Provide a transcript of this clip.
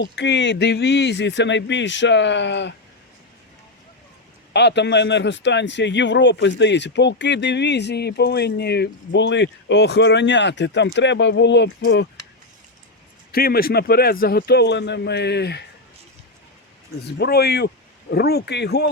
Полки, дивізії, це найбільша атомна енергостанція Європи, здається. Полки, дивізії повинні були охороняти. Там треба було б тими ж наперед заготовленими зброєю руки і голови.